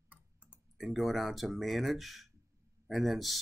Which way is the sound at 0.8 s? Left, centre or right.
Centre.